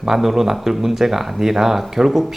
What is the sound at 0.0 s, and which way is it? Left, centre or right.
Speech, centre.